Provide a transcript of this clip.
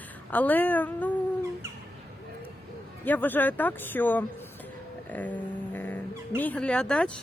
Але, ну, я вважаю так, що мій глядач.